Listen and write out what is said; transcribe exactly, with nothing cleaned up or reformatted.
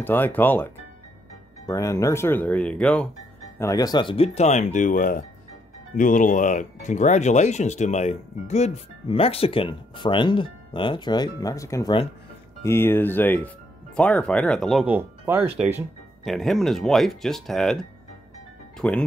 Anti-colic. Brand Nurser, there you go. And I guess that's a good time to uh, do a little uh, congratulations to my good Mexican friend. That's right, Mexican friend. He is a firefighter at the local fire station, and him and his wife just had twin